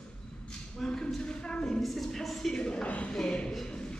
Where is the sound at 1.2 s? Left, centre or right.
Left.